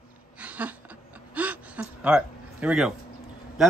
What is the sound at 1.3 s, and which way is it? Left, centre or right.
Gasp, centre.